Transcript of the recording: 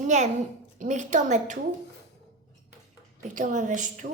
Nie, mi këto me tu. Mi këto me veshtu.